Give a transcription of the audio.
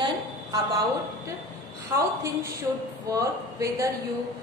About how things should work, whether you